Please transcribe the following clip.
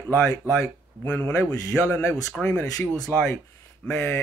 Like when they was yelling, they was screaming, and she was like, man,